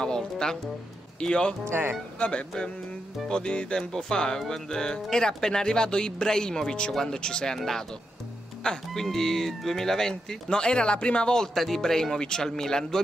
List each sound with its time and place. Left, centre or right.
0.0 s speech: centre
1.2 s music: centre
1.7 s speech: right
2.1 s speech: left
3.3 s music: centre
3.9 s speech: centre
11.5 s speech: centre